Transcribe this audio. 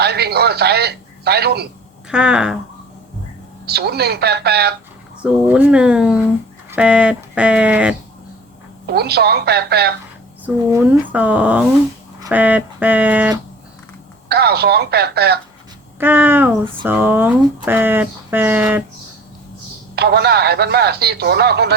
ายวิ่งโอ้ยสายรุ่น ค่ะ 0188 0188 0288 0288 9288 9288 ภาวนาให้มันมาสี่ตัวนอกคน